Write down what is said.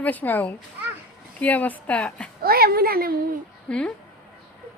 বেশমাউ, কি অবস্থা? ওই এমন। হুম।